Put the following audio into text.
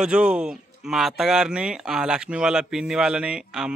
రోజు మా అత్తగారిని, లక్ష్మి వాళ్ళ పిన్ని వాళ్ళని,